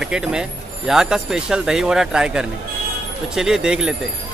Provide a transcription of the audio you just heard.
Market में यहाँ का स्पेशल दही वड़ा ट्राई करने, तो चलिए देख लेते हैं।